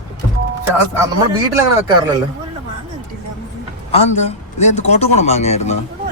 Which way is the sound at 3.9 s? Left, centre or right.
Centre.